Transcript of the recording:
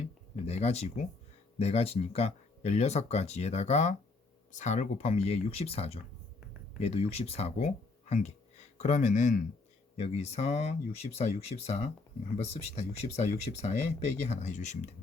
4가지고 4가지니까 16가지에다가 4를 곱하면 얘 64죠. 얘도 64고 1개. 그러면은 여기서 64, 64 한번 씁시다. 64, 64에 빼기 하나 해주시면 됩니다.